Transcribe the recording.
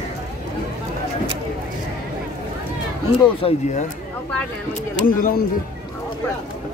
ಒಂದು ಸೈಜಿಯ ಒಂದು ಒಂದು.